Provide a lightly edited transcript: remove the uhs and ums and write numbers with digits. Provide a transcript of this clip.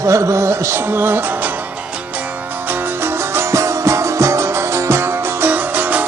Kardeşime.